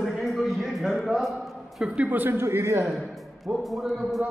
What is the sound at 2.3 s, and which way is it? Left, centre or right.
Speech, right.